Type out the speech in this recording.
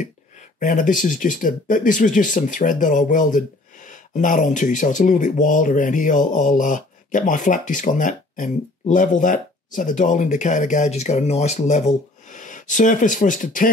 Rounder. This was just some thread that I welded a nut onto, so it's a little bit wild around here. I'll get my flap disc on that and level that so the dial indicator gauge has got a nice level surface for us to test.